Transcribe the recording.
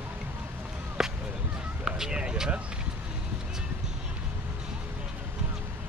Yes.